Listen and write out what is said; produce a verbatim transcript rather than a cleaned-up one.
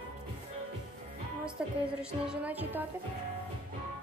Ось такий зручний жіночий топік.